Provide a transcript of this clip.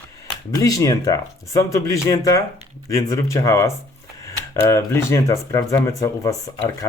Bliźnięta. Są tu bliźnięta, więc zróbcie hałas. Bliźnięta, sprawdzamy, co u Was z